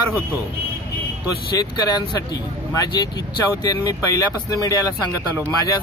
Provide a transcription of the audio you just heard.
होतो तो शेतकऱ्यांसाठी माझी एक इच्छा होती आणि मी पहिल्यापासून मीडियाला सांगत आलो. माझ्या.